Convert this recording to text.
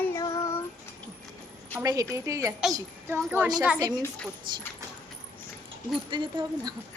Hello, আমরা হেঁটে হেঁটেই যাচ্ছি, তোমাকে অনেক আগে সেভিংস করছি, ঘুরতে যেতে হবে না।